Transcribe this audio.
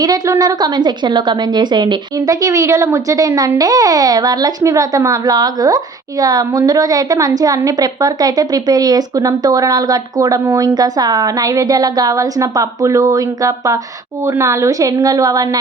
మీరు ఎట్లున్నారు కమెంట్ సెక్షన్లో కమెంట్ చేసేయండి. ఇంతకీ వీడియోలో ముచ్చట ఏంటంటే వరలక్ష్మి వ్రతం వ్లాగ్. ఇక ముందు రోజు అయితే మంచిగా అన్ని ప్రెప్ వర్క్ అయితే ప్రిపేర్ చేసుకున్నాం. తోరణాలు కట్టుకోవడము, ఇంకా నైవేద్యాలకు కావాల్సిన పప్పులు, ఇంకా పూర్ణాలు, శనగలు అవన్నీ.